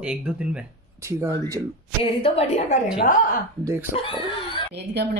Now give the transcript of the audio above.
एक दो दिन में। ठीक है, अभी चलो। तेरी तो बढ़िया करेगा। देख सकता हूँ। भेज के अपने।